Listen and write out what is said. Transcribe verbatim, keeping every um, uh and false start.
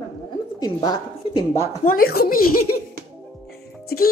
Ano to timba? Ito timba. Malay ko, mi. Sige.